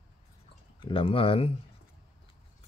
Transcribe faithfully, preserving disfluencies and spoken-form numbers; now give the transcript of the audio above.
Laman.